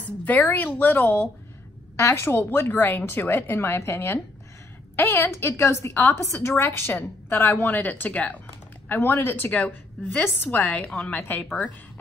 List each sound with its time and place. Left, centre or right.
0.2 s a woman's voice: left
2.0 s a woman's voice: left
9.5 s a woman's voice: left